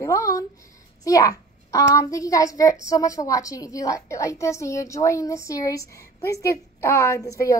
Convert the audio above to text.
Long. So yeah, thank you guys so much for watching. If you like this and you're enjoying this series, please give this video